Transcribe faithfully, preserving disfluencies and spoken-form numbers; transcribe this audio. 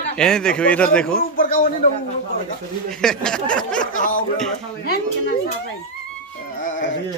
ए देखो, इधर देखो। ऊपर का वो नहीं ना, ऊपर का।